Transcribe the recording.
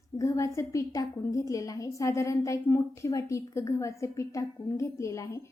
गव्हाचं पीठ टाकून घेतलेलं आहे. साधारणतः एक मोठी वाटी इतकं गव्हाचं पीठ टाकून घेतलेलं आहे.